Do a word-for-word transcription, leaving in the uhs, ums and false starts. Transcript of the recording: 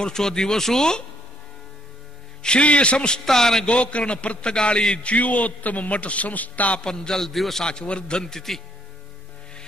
वर्षो दिवसू श्री संस्थान गोकर्ण पर्तगाळी जीवोत्तम मठ संस्थापन जल दिवसाची वर्धंतिथी.